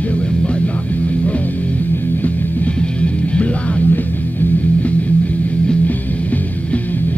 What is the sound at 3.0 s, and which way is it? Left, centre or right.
Music, left.